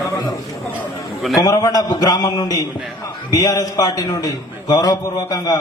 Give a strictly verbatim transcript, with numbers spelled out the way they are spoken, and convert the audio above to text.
కుమరబండ గ్రామం నుండి BRS party నుండి గౌరవపూర్వకంగా.